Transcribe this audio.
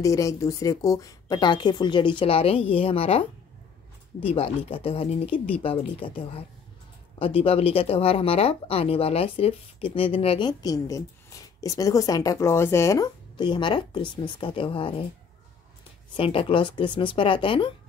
दे रहे हैं एक दूसरे को, पटाखे फुलझड़ी चला रहे हैं। ये है हमारा दिवाली का त्यौहार, यानी कि दीपावली का त्यौहार। और दीपावली का त्यौहार हमारा आने वाला है, सिर्फ कितने दिन रह गए हैं? 3 दिन। इसमें देखो सांता क्लॉज है ना, तो ये हमारा क्रिसमस का त्यौहार है। सांता क्लॉज क्रिसमस पर आता है ना।